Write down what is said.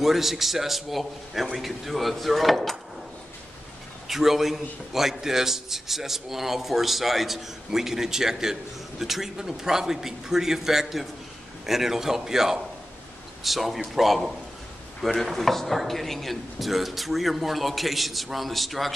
Wood is accessible, and we can do a thorough drilling like this. It's accessible on all four sides. We can inject it. The treatment will probably be pretty effective, and it'll help you out, solve your problem. But if we start getting into three or more locations around the structure,